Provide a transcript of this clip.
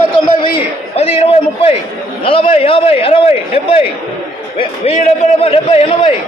90, 1000, 10, 20, 30, 40, 50, 60, 70, 1070, 70, 80.